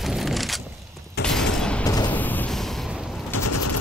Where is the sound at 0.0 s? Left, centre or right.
Centre.